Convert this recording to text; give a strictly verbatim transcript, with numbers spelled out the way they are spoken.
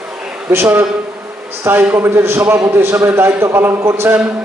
বিষয়ক স্থায়ী কমিটির সভাপতি হিসেবে দায়িত্ব পালন করছেন।